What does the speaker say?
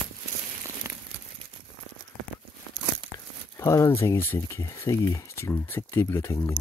파란색에서 이렇게 색이 지금 색 대비가 된.